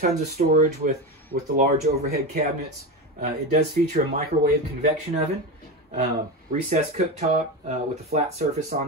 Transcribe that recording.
Tons of storage with the large overhead cabinets. It does feature a microwave convection oven, recessed cooktop with a flat surface on.